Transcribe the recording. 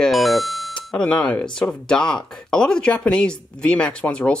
I don't know, it's sort of dark. A lot of the Japanese VMAX ones are also